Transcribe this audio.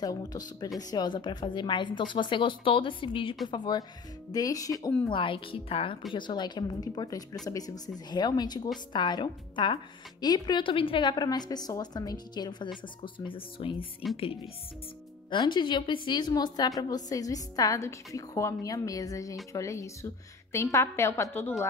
Então, eu tô super ansiosa pra fazer mais. Então, se você gostou desse vídeo, por favor, deixe um like, tá? Porque o seu like é muito importante pra eu saber se vocês realmente gostaram, tá? E pro YouTube entregar pra mais pessoas também que queiram fazer essas customizações incríveis. Antes de eu preciso mostrar pra vocês o estado que ficou a minha mesa, gente. Olha isso. Tem papel pra todo lado.